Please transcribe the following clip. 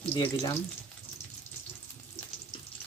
দিয়ে দিলাম।